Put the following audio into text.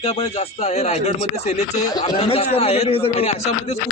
संख्याबळ जास्त आहे, रायगडमध्ये सेनेचे आमदार जास्त आहेत आणि अशामध्येच.